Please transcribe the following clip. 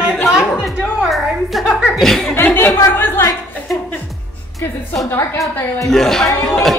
I locked the door. I'm sorry. And Neymar was like, because it's so dark out there, like, why are you looking?